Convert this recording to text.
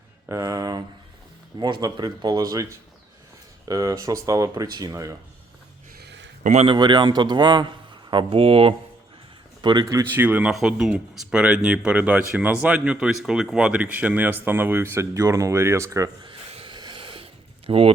Можна предположити, що стало причиною. У мене варіанта 2: або переключили на ходу з передньої передачі на задню, тобто коли квадрик ще не остановився, дернули різко. Вот.